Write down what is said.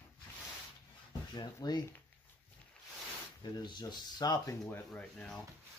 Gently. It is just sopping wet right now.